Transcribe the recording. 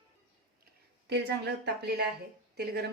तेल चांगलं तापलेलं आहे. तेल गरम.